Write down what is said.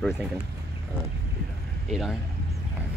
What are we thinking? 8 iron.